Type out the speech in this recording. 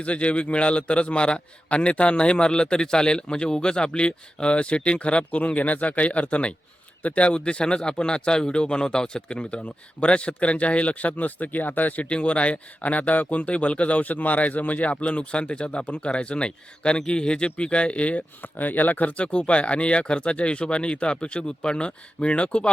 जैविक मिळालं तरच मारा, अन्यथा नाही मारलं तरी चालेल. म्हणजे उगाच आपली सेटिंग खराब करून घेण्याचा काही अर्थ नाही. तर त्या उद्देशानंच आपण आजचा व्हिडिओ बनवत आहोत शेतकरी मित्रांनो. बऱ्याच शेतकऱ्यांच्या हे लक्षात नसतं की आता सेटिंगवर आहे आणि आता कोणतंही भलकंच औषध मारायचं म्हणजे आपलं नुकसान त्याच्यात आपण करायचं नाही, कारण की हे जे पीक आहे हे याला खर्च खूप आहे आणि या खर्चाच्या हिशोबाने इथं अपेक्षित उत्पन्न मिळणं खूप.